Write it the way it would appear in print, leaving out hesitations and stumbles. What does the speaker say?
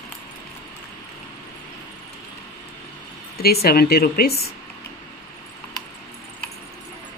370 rupees.